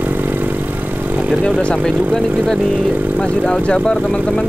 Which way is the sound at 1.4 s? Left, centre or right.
Centre.